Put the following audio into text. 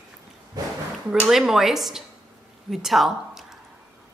Really moist, you tell.